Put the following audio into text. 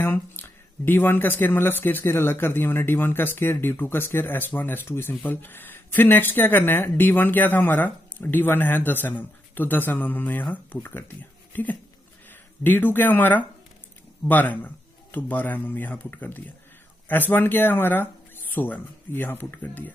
हम D1 का square मतलब स्क्वायर स्क्वायर अलग कर दिया मैंने, D1 का स्क्वायर, D2 का square, S1 S2 simple. फिर नेक्स्ट क्या करना है, D1 क्या था हमारा, D1 है 10 mm, तो 10 mm हमने यहाँ पुट कर दिया, ठीक है। D2 क्या हमारा 12 mm, तो 12 mm यहाँ पुट कर दिया। S1 क्या है हमारा 100 mm, यहाँ पुट कर दिया।